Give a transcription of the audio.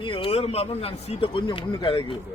நீ ஏறுமாம நான் சீட்டை கொஞ்சம் முன்னுக்கு இறக்கி விடுறேன்.